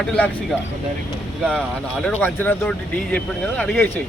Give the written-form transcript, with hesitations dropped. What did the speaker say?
40 lakhs. ఇక already ఒక అంచనాతో డి చెప్పిండు కదా, అడిగేసాయి.